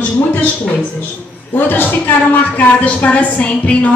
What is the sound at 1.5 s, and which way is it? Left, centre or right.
A woman's voice, left.